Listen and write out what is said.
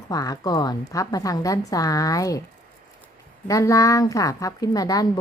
ขวาก่อน พับมาทางด้านซ้าย ด้านล่างค่ะ พับขึ้นมาด้านบ